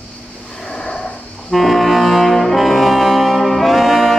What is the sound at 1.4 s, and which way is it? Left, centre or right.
Brass instrument, centre.